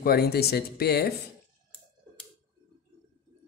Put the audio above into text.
47 PF.